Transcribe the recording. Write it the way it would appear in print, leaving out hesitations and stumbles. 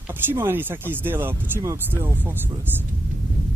А почему они такие сделали? Почему сделал фосфорус?